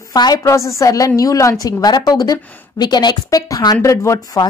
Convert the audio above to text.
5 ப்ராசஸர்ல new launching வரப்போகுது. We can expect 100 watt fast.